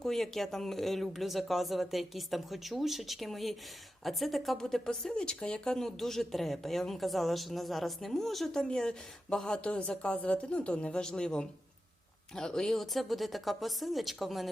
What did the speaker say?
Як я там люблю заказувати якісь там хочушечки мої. А це така буде посилочка, яка, ну, дуже треба. Я вам казала, що на зараз не можу там я багато заказувати, ну, то неважливо. І оце буде така посилочка в мене.